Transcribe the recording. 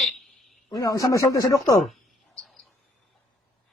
Unya, unsa may sulti sa doktor?